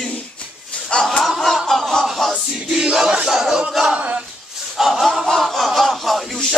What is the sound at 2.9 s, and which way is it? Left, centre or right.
Battle cry, right.